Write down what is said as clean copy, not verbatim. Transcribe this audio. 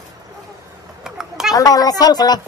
Omo bai omo same same.